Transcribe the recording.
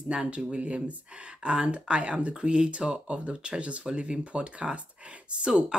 Nandri Williams, and I am the creator of the Treasures for Living podcast. So I